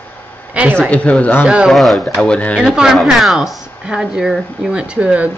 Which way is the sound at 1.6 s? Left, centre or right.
Centre.